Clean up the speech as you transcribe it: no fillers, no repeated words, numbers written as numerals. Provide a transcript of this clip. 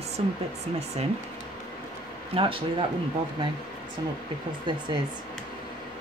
Some bits missing. Now actually that wouldn't bother me so much because this is